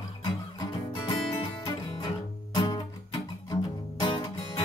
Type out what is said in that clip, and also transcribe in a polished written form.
(no speech)